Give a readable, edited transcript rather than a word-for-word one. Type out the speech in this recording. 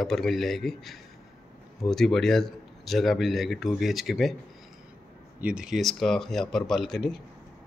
पर मिल जाएगी। बहुत ही बढ़िया जगह मिल जाएगी 2 BHK में। ये देखिए इसका यहाँ पर बालकनी।